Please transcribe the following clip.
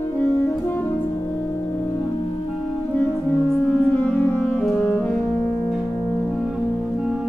(no speech)